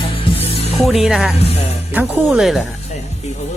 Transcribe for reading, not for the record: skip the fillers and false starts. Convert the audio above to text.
คู่นี้นะฮะ ทั้งคู่เลยเหรอฮะ ใช่ฮะ King Power.